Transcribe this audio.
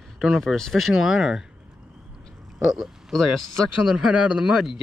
Don't know if it was fishing line or... Oh, looks like I sucked something right out of the mud, you